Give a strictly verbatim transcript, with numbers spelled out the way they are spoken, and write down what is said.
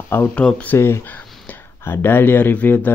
Autopsy had earlier revealed that.